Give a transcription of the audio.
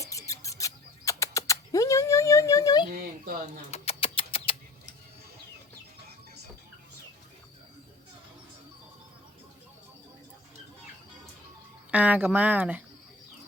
ยุยยุยยุยยุยยุยยุย แห้งตอนน่ะ อาก็มาเลย